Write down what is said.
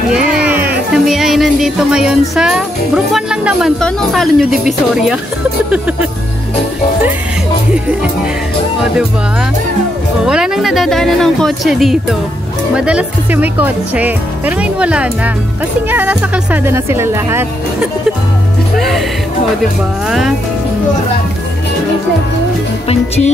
Yay! Kami ay nandito ngayon sa Group 1 lang naman to. Anong akala nyo, Divisoria? O, diba? O, wala nang nadadaanan ng kotse dito. Madalas kasi may kotse. Pero ngayon wala na. Kasi nga, nasa kalsada na sila lahat. O, diba? Panchin.